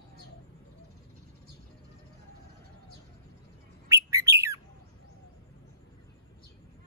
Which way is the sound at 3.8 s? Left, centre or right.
Centre.